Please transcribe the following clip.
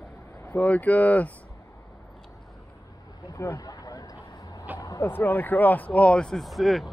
Focus. Okay. Let's run across. Oh, this is sick.